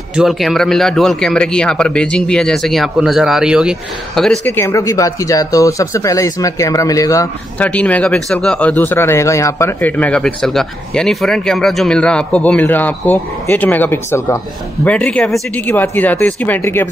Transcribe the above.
Dual camera मिल रहा है। Dual कैमरे की यहाँ पर बेजिंग भी है, जैसे कि आपको नज़र आ रही होगी। अगर इसके कैमरों की बात की जाए तो सबसे पहले इसमें कैमरा मिलेगा 13 मेगापिक्सल का और दूसरा रहेगा यहाँ पर 8 मेगापिक्सल का। यानी फ्रंट कैमरा जो मिल रहा है आपको वो मिल रहा है आपको 8 मेगापिक्सल का। बैटरी कैपेसिटी की बात की जाए तो इसकी बैटरी